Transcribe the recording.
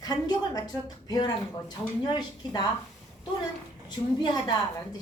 간격을 맞춰서 딱 배열하는 거, 정렬시키다 또는 준비하다라는 뜻.